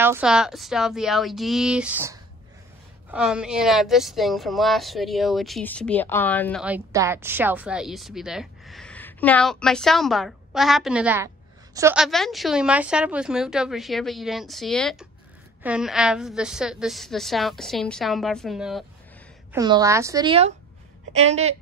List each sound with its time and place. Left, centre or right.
0.0 s a woman's voice: centre
19.5 s a woman's voice: centre